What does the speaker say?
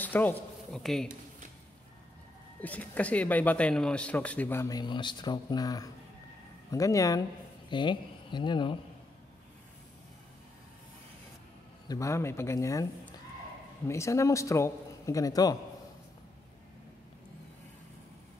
Stroke. Okay. Kasi iba-iba tayo ng mga strokes, di ba? May mga stroke na ganyan. Okay? Ganyan, no? Di ba? May paganyan. May isa namang stroke na ganito.